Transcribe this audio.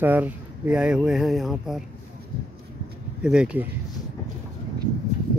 Sir भी आए हुए हैं यहाँ पर। ये देखिए।